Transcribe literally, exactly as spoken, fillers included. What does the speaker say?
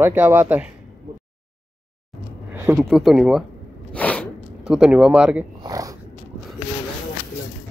क्या बात है। तू तो नहीं हुआ, तू तो नहीं हुआ मार के।